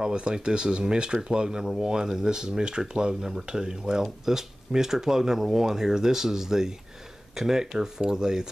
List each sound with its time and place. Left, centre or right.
0.0 s speech: right